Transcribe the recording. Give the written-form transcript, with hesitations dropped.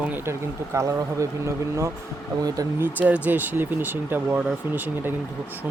এটার কিন্তু কালারও হবে ভিন্ন ভিন্ন এবং এটার নিচের যে শিলি ফিনিশিংটা, বর্ডার ফিনিশিং, এটা কিন্তু খুব সুন্দর।